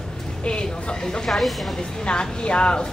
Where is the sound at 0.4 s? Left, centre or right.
Left.